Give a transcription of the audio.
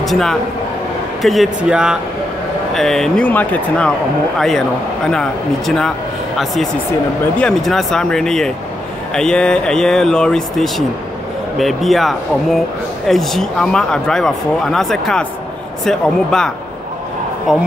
Gyina Kejetia new market no a wɔn ayɛ no ɛna megyina aseɛ siesie no. Baabi a megyina saa mmerɛ no yɛ ɛyɛ lorry station, baabi a wɔn ayi ama adriverfoɔ anaasɛ cars sɛ wɔn ba a.